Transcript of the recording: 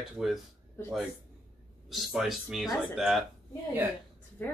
With like spiced meats like that. Yeah. It's very.